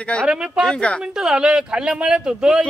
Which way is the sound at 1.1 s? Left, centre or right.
Centre.